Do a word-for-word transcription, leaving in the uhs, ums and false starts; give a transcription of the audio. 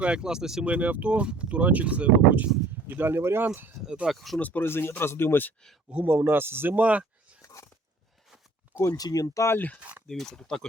Шукає класне сімейне авто. Туранчик — це, мабуть, ідеальний варіант. Е, Так, що у нас по резині? Одразу дивимось. Гума у нас зима. Континенталь. Дивіться, тут також.